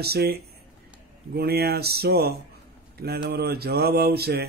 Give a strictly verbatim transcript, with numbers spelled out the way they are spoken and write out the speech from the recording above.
એંસી ગુણ્યા સો, એટલે તમારો જવાબ આવશે.